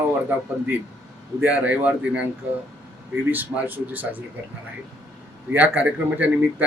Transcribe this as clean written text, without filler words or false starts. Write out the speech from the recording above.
वर्धापन दिन उद्या रविवार दिनांक 23 मार्च रोजी साजरे करणार आहे. या कार्यक्रमाच्या निमित्ताने.